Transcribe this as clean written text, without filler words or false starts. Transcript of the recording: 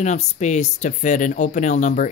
Enough space to fit an Opinel number